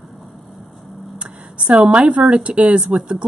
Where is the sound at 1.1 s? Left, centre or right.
Right.